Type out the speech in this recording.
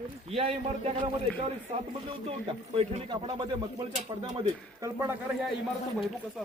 या इमारत त्या काळामध्ये एकावर एक सात मजले उंच होत्या. पैठणी कापडामध्ये, मखमलच्या पडद्यामध्ये. कल्पना करा, या इमारतीचं वैभव कसं.